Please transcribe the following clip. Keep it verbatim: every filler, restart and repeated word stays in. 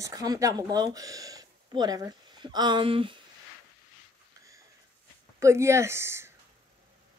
Comment down below. Whatever. Um, but yes.